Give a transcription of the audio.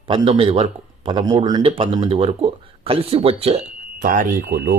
19 వరకు, 13 నుండి 19 వరకు కలిసి వచ్చే తారీఖులు.